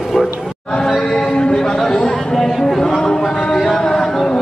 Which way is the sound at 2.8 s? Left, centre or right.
Centre.